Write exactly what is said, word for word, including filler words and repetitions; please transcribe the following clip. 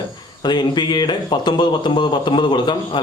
അത് N P കെയുടെ പത്തൊമ്പത് പത്തൊമ്പത് പത്തൊമ്പത് കൊടുക്കാം.